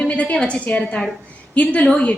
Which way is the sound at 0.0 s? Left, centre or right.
Left.